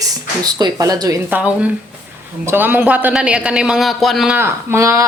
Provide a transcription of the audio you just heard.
Diyos ko, pala in town. So ang among buhatan na niya kani mga kuan mga.